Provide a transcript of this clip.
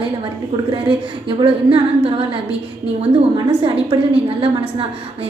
தலையில் வரட்டி கொடுக்குறாரு. எவ்வளோ என்ன ஆனாலும் பரவாயில்ல அபி, நீ வந்து உன் மனசு அடிப்படையில் நீ நல்ல மனசு தான்.